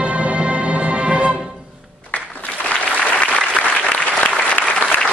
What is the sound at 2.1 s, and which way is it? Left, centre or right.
Applause, left.